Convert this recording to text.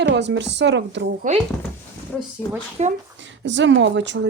Розмір 42. Кросівочки. Зимовий чоловік.